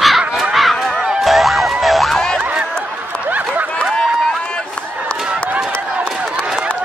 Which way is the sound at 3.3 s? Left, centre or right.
Right.